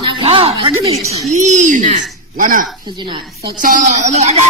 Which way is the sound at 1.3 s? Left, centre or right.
Right.